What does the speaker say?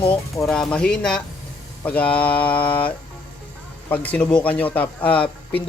Or mahina pag sinubukan nyo,